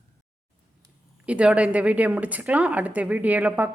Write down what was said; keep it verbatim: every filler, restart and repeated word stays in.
இதோட இந்த வீடியோ முடிச்சுக்கலாம். அடுத்த வீடியோவில் பார்க்க.